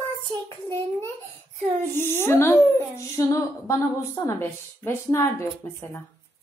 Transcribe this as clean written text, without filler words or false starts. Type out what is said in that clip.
Şeklini söylüyorum. Şunu bana bulsana 5. 5 nerede yok mesela?